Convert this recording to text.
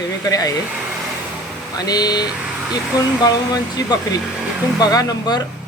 सेवेकरी आहे आणि एकूण बाळूमामांची बकरी एकूण बघा नंबर.